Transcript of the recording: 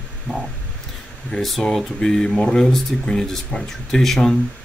now. Okay, so to be more realistic, we need the sprite rotation.